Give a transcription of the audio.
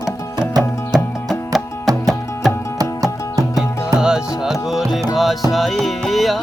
বিদ্যাসাগর ভাষায়।